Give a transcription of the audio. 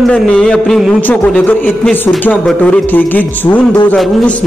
ने अपनी मूंछों को लेकर इतनी सुर्खियां बटोरी थी कि जून 2019